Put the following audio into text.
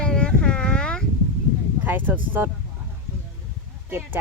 นะคะ ไข่สดๆ เก็บจาก